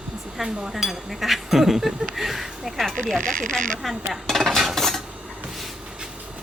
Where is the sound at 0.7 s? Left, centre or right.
Centre.